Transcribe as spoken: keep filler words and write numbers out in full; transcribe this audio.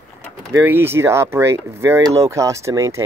Very easy to operate, very low cost to maintain.